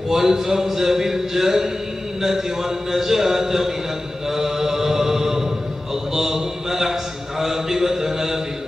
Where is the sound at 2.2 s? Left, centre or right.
Centre.